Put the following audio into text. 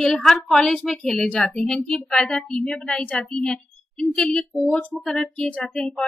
खेल हर कॉलेज में खेले जाते हैं। इनकी बाकायदा टीमें बनाई जाती हैं, इनके लिए कोच मुकर्रर किए जाते हैं।